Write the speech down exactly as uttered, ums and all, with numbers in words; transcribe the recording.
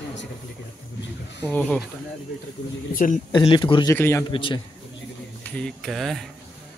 ओहो, अच्छा अच्छा लिफ्ट गुरु जी के लिए यहाँ पे पीछे, ठीक है।